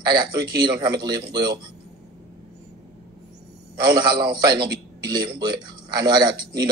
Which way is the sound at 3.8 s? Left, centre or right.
Centre.